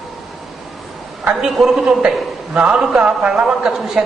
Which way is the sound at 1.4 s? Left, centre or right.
Centre.